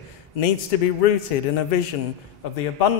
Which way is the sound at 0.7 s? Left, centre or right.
Left.